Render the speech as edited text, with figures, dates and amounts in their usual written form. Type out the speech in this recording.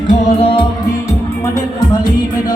ก็ลองดีมาเด็ดมาลีไม่